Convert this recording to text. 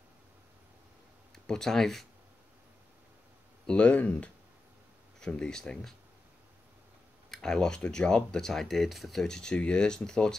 But I've learned from these things. I lost a job that I did for 32 years and thought